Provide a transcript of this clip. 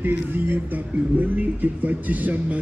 ETzinho WM que vai te chamar.